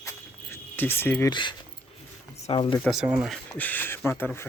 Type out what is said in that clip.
টিসিবির চাল দিতেছে মনে হয়, ইস, মাথার উপরে।